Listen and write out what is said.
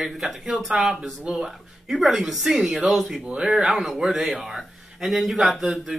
You got the Hilltop. There's a little. You barely even see any of those people. I don't know where they are. And then you got the